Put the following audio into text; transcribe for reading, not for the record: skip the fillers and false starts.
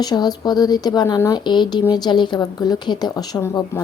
সহজ পদ্ধতিতে বানানো এই ডিমের জালি কাবাবগুলো খেতে অসম্ভব মজা।